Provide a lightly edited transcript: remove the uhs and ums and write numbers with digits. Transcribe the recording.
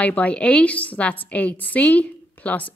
By 8, so that's 8c plus